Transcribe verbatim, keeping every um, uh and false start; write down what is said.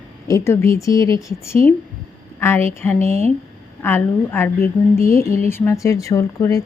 এই তো ভিজিয়ে রেখেছি। আর এখানে আলু আর বেগুন দিয়ে ইলিশ মাছের ঝোল করে।